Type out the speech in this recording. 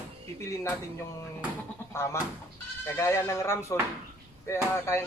Pipiliin natin yung tama. Kagaya ng Ramsol, kaya kayang.